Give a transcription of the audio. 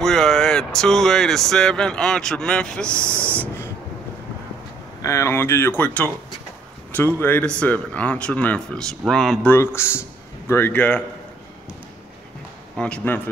We are at 287 Entre Memphis. And I'm gonna give you a quick tour. 287 Entre Memphis. Ron Brooks, great guy. Entre Memphis.